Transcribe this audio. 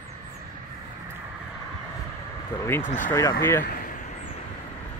Got Lenton Street up here.